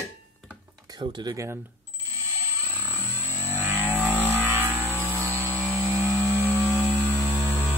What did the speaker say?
Coat it again.